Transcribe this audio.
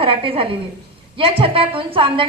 खराटे झालेली आहे. या छतातून चांदणे.